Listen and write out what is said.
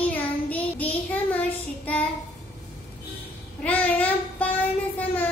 देहमाश्रित। प्राणापान।